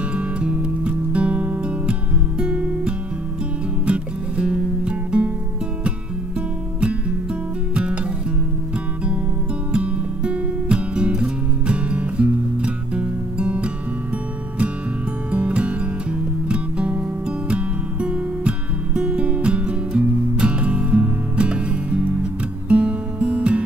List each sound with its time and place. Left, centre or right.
0.1 s music: right
3.8 s music: right
6.8 s music: right
9.7 s music: right
15.3 s music: right